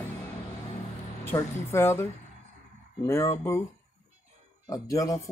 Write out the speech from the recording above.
Turkey feather, marabou,